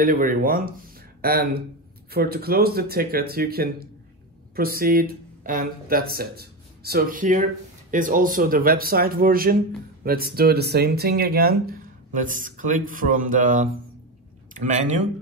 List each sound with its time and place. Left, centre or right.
0.0 s speech: right